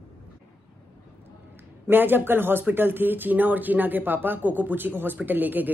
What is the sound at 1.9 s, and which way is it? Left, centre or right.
A man's voice, right.